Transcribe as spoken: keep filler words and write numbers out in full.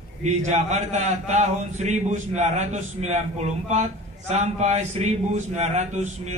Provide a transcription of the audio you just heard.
Di Jakarta tahun seribu sembilan ratus sembilan puluh empat sampai seribu sembilan ratus sembilan.